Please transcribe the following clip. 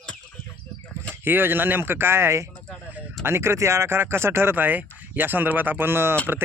ही योजना नेमकं काय आहे आणि कृती आराखडा कसा ठरत आहे या संदर्भात आपण प्रत्येक.